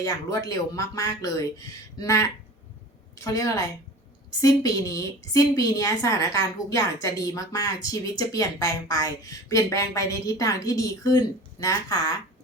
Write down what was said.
อย่างรวดเร็วมาก ๆ เลยนะ เขาเรียกอะไร สิ้นปีนี้สถานการณ์ทุกอย่างจะดีมากๆ ชีวิตจะเปลี่ยนแปลงไป เปลี่ยนแปลงไปในทิศทางที่ดีขึ้นนะคะ